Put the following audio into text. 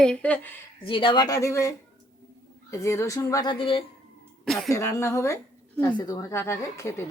জিরা বাটা দিবে, যে রসুন বাটা দিবে, তাতে রান্না হবে, তাতে তোমার কাকাকে খেতে।